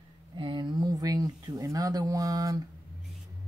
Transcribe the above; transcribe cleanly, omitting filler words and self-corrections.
And moving to another one.